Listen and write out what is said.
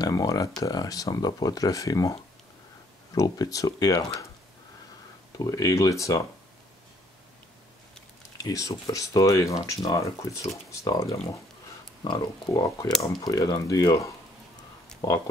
Ne morate, aj samo da potrefimo rupicu i evo ga. Tu je iglica i super stoji, znači narukvicu stavljamo na ruku ovako jedan po jedan dio, ovako.